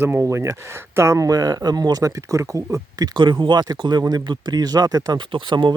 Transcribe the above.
Замовлення. Там можна підкоригувати, коли вони будуть приїжджати, там так само.